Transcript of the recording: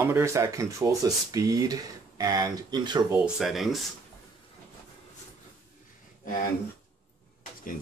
That controls the speed and interval settings. And you can